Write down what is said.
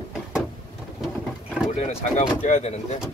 원래는 장갑을 껴야 되는데.